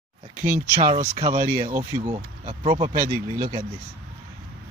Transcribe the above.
A King Charles Cavalier, off you go. A proper pedigree, look at this.